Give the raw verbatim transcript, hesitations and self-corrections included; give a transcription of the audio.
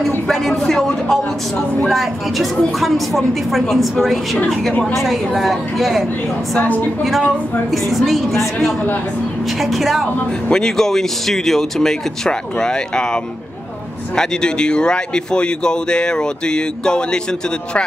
Daniel Bedingfield, old school, like it just all comes from different inspirations, you get what I'm saying? Like, yeah. So, you know, this is me, Discreet. Check it out. When you go in studio to make a track, right? Um, how do you do it? Do you write before you go there, or do you go and listen to the track?